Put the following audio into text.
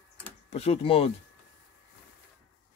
פשוט מאוד.